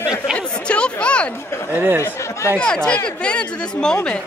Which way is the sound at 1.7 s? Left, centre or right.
Right.